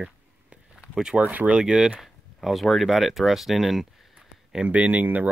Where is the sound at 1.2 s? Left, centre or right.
Right.